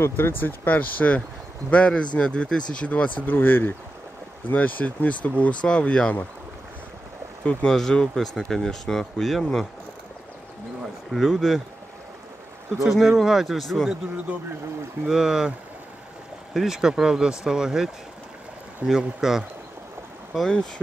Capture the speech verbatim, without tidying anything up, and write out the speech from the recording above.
тридцять перше березня дві тисячі двадцять другий рік. Значить, місто Богуслав, яма. Тут у нас живописно, звісно, охуєнно. Люди. Тут це ж не ругательство. Люди дуже добрі живуть. Да. Річка, правда, стала геть мілка. Але нічого.